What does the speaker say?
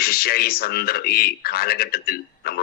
വിശിഷ്യ ഈ കാലഘട്ടത്തിൽ നമ്മൾ.